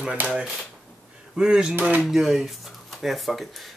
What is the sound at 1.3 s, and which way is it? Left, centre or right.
Speech, centre.